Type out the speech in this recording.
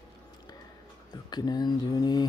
Looking and Dooney.